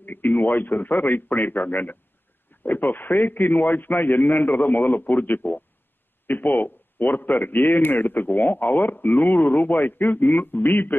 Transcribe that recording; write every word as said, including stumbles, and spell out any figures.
இன்வாய்சஸ rice பண்ணிருக்காங்கன்னு. இப்ப fake இன்வாய்ஸ்னா என்னன்றத முதல்ல புரிஞ்சுக்குவோம். இப்போ ஒருத்தர் ஏன்னு எடுத்துக்குவோம், அவர் நூறு ரூபாய்க்கு பி.